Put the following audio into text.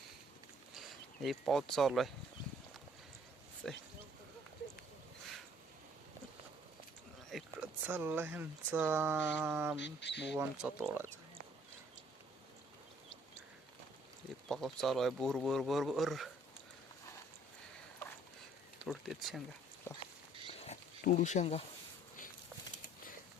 हे पाऊस चालू आहे. इकडं चालला ह्यांचा बुवांचा तोडायचा. हे पाऊस चालू आहे, bore bore bore bore. तोडतेच शेंगा, तोडू शेंगा.